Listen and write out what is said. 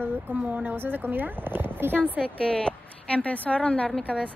Como negocios de comida. Fíjense que empezó a rondar mi cabeza.